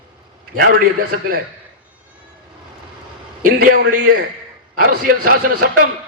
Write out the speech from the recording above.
யாருடைய தேசத்தில்? இந்தியாவுடைய அரசியல் சாசன சட்டம்.